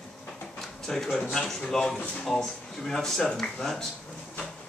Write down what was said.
Take away the natural log of, do we have 7 for that?